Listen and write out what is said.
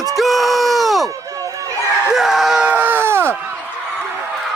Let's go! Yeah!